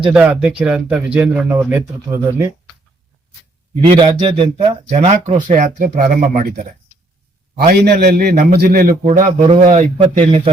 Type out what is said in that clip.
ರಾಜ್ಯದ ಅಧ್ಯಕ್ಷರಾದಂಥ ವಿಜೇಂದ್ರಣ್ಣವರ ನೇತೃತ್ವದಲ್ಲಿ ಇಡೀ ರಾಜ್ಯಾದ್ಯಂತ ಜನಾಕ್ರೋಶ ಯಾತ್ರೆ ಪ್ರಾರಂಭ ಮಾಡಿದ್ದಾರೆ. ಆ ಹಿನ್ನೆಲೆಯಲ್ಲಿ ನಮ್ಮ ಜಿಲ್ಲೆಯಲ್ಲೂ ಕೂಡ ಬರುವ 27ನೇ.